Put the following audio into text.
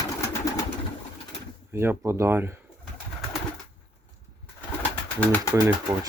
Я подарю. А ніхто не хоче.